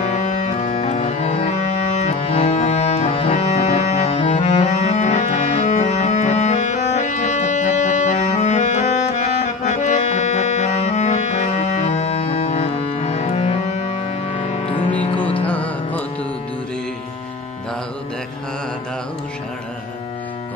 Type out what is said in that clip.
তুমি কোথা কত দূরে, দাও দেখা দাও সাড়া।